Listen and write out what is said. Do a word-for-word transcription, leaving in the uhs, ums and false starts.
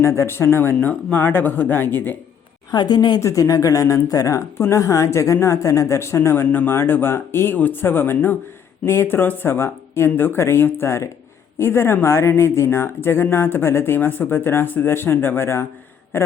ದರ್ಶನವನ್ನು ಮಾಡಬಹುದಾಗಿದೆ. ಹದಿನೈದು ದಿನಗಳ ನಂತರ ಪುನಃ ಜಗನ್ನಾಥನ ದರ್ಶನವನ್ನು ಮಾಡುವ ಈ ಉತ್ಸವವನ್ನು ನೇತ್ರೋತ್ಸವ ಎಂದು ಕರೆಯುತ್ತಾರೆ. ಇದರ ಮಾರನೇ ದಿನ ಜಗನ್ನಾಥ, ಬಲದೇವ, ಸುಭದ್ರ, ಸುದರ್ಶನ್ರವರ.